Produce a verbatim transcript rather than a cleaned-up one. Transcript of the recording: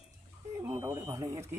এই মোটামুটি ভালোই আর কি।